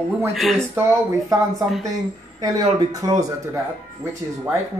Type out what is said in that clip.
We went to a store, we found something a little bit closer to that, which is white.